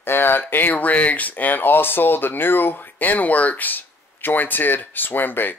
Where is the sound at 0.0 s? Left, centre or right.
Left.